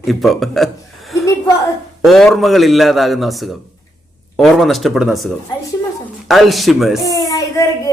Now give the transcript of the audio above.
ഇപ്പം. ഇനിയിപ്പോ ഓർമ്മകൾ ഇല്ലാതാകുന്ന അസുഖം, ഓർമ്മ നഷ്ടപ്പെടുന്ന അസുഖം. അൽഷിമേഴ്സ്. അൽഷിമേഴ്സ്. ഇതുവരെ.